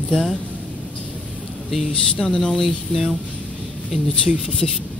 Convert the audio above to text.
There. The Stan and Ollie now in the 2 for